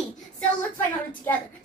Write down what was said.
So let's find out together.